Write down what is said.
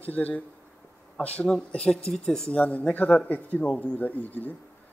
Aşının efektivitesi, yani ne kadar etkin olduğuyla ilgili.